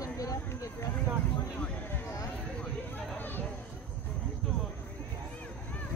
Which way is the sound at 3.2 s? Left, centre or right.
Left.